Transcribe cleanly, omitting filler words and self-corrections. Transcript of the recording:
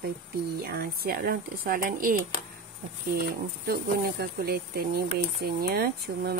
P. Siaplah untuk soalan A. Okey, untuk guna kalkulator ni bezanya cuma